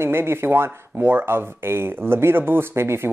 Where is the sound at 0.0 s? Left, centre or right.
Right.